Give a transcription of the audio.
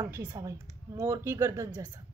पंखी सा भाई, मोर की गर्दन जैसा।